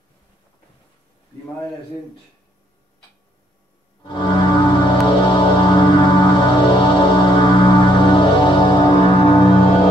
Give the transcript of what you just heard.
Die meine sind.